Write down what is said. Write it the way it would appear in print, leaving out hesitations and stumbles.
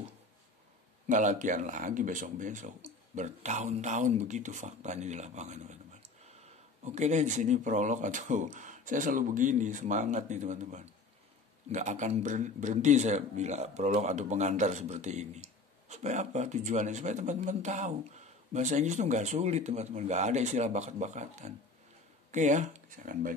Nggak latihan lagi besok-besok. Bertahun-tahun begitu faktanya di lapangan, teman-teman. Oke deh, di sini prolog atau saya selalu begini, semangat nih, teman-teman. Nggak akan berhenti saya bila prolog atau pengantar seperti ini. Supaya apa tujuannya? Supaya teman-teman tahu bahasa Inggris itu nggak sulit, teman-teman. Nggak ada istilah bakat-bakatan. Oke ya, saya akan baca.